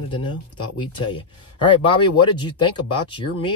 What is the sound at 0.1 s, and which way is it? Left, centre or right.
Speech, centre.